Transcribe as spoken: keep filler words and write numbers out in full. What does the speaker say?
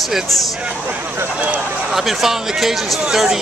It's I've been following the Cajuns for thirty.